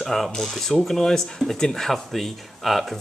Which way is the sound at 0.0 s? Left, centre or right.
Centre.